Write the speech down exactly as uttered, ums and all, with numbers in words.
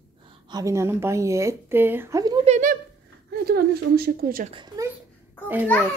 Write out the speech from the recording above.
Havina'nın banyoya etti. Havin o benim. Hani dur anne onu şey koyacak. Evet.